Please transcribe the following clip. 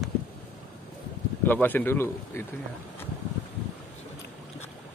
Lepasin dulu itunya.